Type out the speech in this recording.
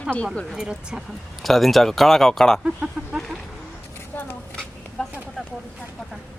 ঠিক বেরোচ্ছে এখন। সারাদিন চা কাড়া খাও কাড়া। চলো বাসা কটা করি, শাক কটা।